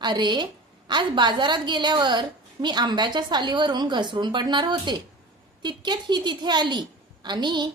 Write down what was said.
अरे, आज बाजारात गेल्यावर मी आंब्याच्या सालीवरून घसरून पडणार होते, तितक्यात ही तिथे आली आणि.